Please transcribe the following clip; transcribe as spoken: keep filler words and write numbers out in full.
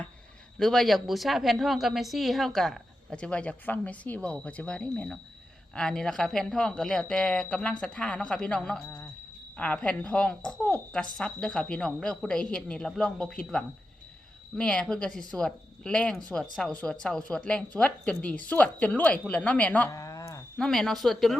หรือว่าอยากบูชาแผ่นทองกับแม่ซี่เฮาก็อาจจะว่าอยากฟังแม่ซี่เว้าก็สิว่าได้แม่เนาะอ่านี่ล่ะค่ะแผ่นทองก็แล้วแต่กำลังศรัทธาเนาะค่ะพี่น้องเนาะ อ่าแผ่นทองโคกกระซับเด้อค่ะพี่น้องเด้อผู้ใดเฮ็ดนี่รับรองบ่ผิดหวัง แม่เพิ่นก็สิสวดแรงสวดเช้าสวดเช้าสวดแรงสวดจนดีสวดจนรวยพุ่นล่ะเนาะแม่เนาะ จ้า เนาะแม่เนาะสวดจน